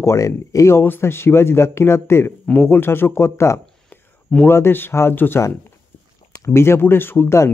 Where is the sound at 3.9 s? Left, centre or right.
Left.